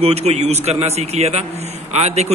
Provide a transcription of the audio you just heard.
Goes को use करना सीख लिया था। आज देखो।